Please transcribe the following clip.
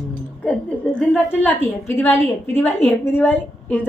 दिन रात चिल्लाती है happy Diwali happy Diwali happy Diwali.